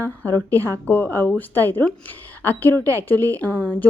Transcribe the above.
ರೊಟ್ಟಿ ಉಸ್ತಾಯಿದ್ರು. ಅಕ್ಕಿ ರೊಟ್ಟಿ ಆ್ಯಕ್ಚುಲಿ.